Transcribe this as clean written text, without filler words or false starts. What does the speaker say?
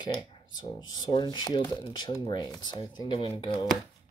Okay, so Sword and Shield and Chilling Reign. So I think I'm gonna go.